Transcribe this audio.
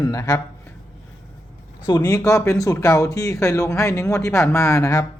นะครับ สูตรนี้ก็เป็นสูตรเก่าที่เคยลงให้ในงวดที่ผ่านมานะครับ